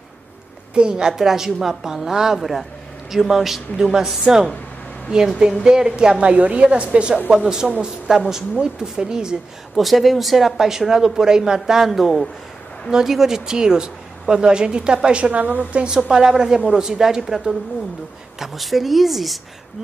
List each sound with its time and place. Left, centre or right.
0.7 s a woman's voice: centre
9.8 s speech: centre; by 15.8 s right
15.8 s speech: centre
18.4 s speech: centre